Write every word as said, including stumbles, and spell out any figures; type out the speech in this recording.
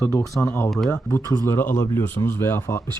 doksan avroya bu tuzları alabiliyorsunuz veya farklı.